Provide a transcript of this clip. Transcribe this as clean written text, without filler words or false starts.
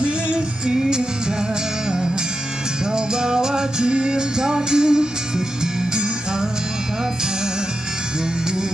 Indah, kau bawa cintaku setinggi angkasa.